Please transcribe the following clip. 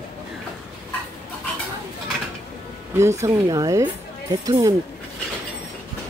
윤석열 대통령.